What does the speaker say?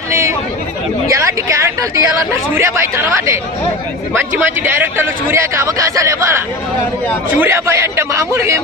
ఎలాంటి క్యారెక్టర్లు తీయాలన్నా సూర్యాబాయి తర్వాతే. మంచి మంచి డైరెక్టర్లు సూర్యకి అవకాశాలు ఇవ్వాలా. సూర్యాబాయి అంటే మామూలుగా.